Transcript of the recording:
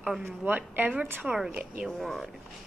On whatever target you want.